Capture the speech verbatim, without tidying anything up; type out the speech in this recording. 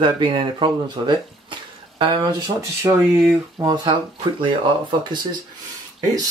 There been any problems with it. Um, I just want to show you more of how quickly it autofocuses. It's